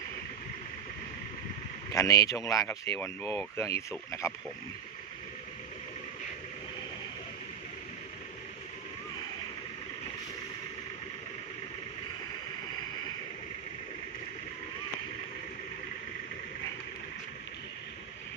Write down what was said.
คันนี้ช่วงล่างครับซีวอนโวเครื่องอีสุนะครับผม